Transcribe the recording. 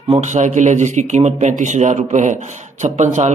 Motorcycle है जिसकी कीमत 35,000 रुपये है। 56 साल।